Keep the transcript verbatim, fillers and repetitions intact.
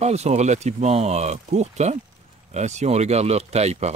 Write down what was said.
Sont relativement courtes, hein, si on regarde leur taille par